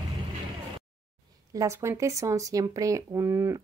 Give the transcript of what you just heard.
Las fuentes son siempre un